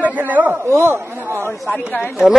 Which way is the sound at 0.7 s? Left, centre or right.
Right.